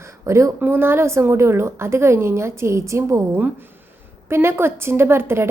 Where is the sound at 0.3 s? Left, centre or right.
Right.